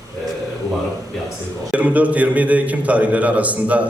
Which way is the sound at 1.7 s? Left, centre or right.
Right.